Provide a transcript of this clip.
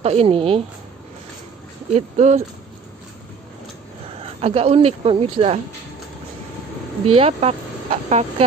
Ini itu agak unik pemirsa. Dia pakai.